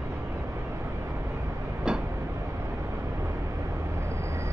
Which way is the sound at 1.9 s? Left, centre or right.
Centre.